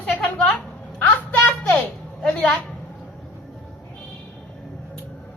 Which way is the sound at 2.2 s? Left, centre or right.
Centre.